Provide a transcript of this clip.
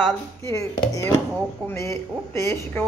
Que eu vou comer o peixe que eu